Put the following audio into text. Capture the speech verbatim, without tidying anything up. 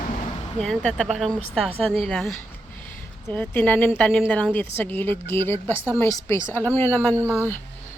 Yan, tataba ng mustasa nila. Tinanim-tanim na lang dito sa gilid-gilid. Basta may space. Alam niyo naman mga.